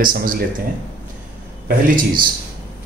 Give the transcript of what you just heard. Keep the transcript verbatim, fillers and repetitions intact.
समझ लेते हैं। पहली चीज़।